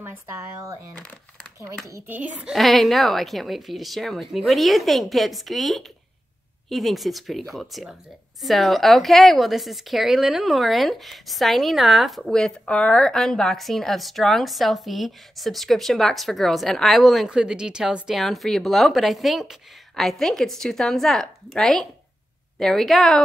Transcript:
My style, and can't wait to eat these. I know. I can't wait for you to share them with me. What do you think, Pipsqueak? He thinks it's pretty cool, too. Loves it. So, okay. Well, this is Carrie, Lynn, and Lauren signing off with our unboxing of Strong Selfie subscription box for girls. And I will include the details down for you below, but I think it's 2 thumbs up, right? There we go.